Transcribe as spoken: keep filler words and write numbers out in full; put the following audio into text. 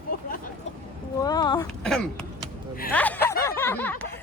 뭐야?